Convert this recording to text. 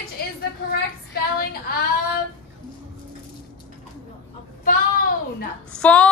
Which is the correct spelling of phone? Phone.